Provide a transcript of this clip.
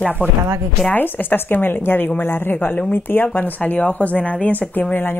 La portada que queráis. Esta es que ya digo, me la regaló mi tía cuando salió A Ojos de Nadie en septiembre del año.